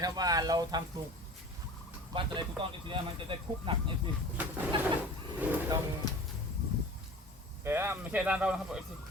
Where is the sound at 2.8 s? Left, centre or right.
Right.